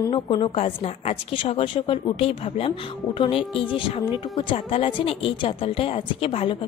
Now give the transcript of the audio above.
অন্য কোনো কাজ না। আজকে সকাল সকাল উঠেই ভাবলাম উঠোনের এই যে সামনেটুকু চাতাল আছে না, এই চাতালটায় আজকে ভালোভাবে।